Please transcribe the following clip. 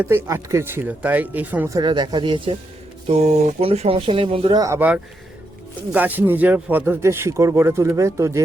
আটকে ছিল, তাই এই সমস্যাটা দেখা দিয়েছে। তো কোনো সমস্যা নেই বন্ধুরা, আবার গাছ নিজের পদ্ধতিতে শিকড় গড়ে তুলবে। তো যে